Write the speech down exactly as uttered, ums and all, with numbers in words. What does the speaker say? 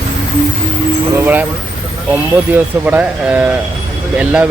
അപ്പോൾ ഇവിടെ ഒമ്പത് ദിവസം ഇവിടെ ഏഹ്, എല്ലാ.